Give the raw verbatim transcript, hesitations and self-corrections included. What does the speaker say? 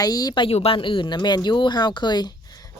ไปอยู่บ้านอื่นนะแม่นอยู่เฮาเคย